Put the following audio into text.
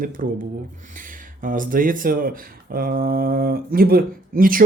Не пробував. Здається, ніби нічого.